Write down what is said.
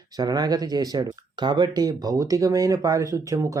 శరణాగతి చేశాడు. కాబట్టి భౌతికమైన పారిశుద్ధ్యము.